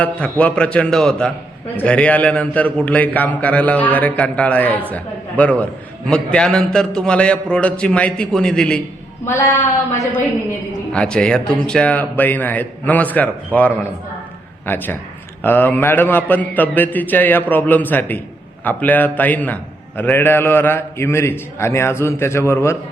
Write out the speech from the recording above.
थकवा प्रचंड होता, घरी आल्यानंतर कुठलंही काम करायला वगैरे कंटाळा यायचा, बरोबर. मग त्यानंतर तुम्हाला या प्रोडक्टची माहिती कोणी दिली? मला माझ्या बहिणीने दिली. अच्छा, ह्या तुमच्या बहीण आहेत. नमस्कार पवार मॅडम. अच्छा मॅडम, आपण तब्येतीच्या या प्रॉब्लेमसाठी आपल्या ताईंना red aloe vera, इमिरिच आणि अजून त्याच्याबरोबर.